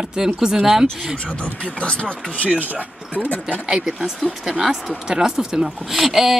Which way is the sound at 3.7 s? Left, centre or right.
Centre.